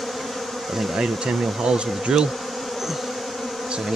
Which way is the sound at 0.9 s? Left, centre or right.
Right.